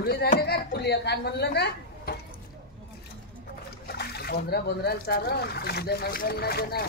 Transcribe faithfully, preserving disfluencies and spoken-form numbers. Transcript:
झाले का तुला काय म्हणलं ना? पंधरा पंधरा चार उद्या माणसाला नाही देणार.